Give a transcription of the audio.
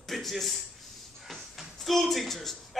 Bitches. School teachers.